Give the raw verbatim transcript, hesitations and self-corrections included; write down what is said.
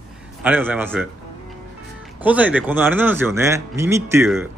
ありがとうございます。古材でこのあれなんですよね。耳っていう。